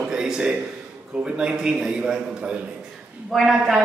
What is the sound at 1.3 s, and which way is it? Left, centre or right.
Speech, centre.